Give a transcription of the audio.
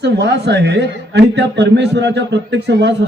वास आहे आणि त्या परमेश्वराच्या प्रत्यक्ष वास.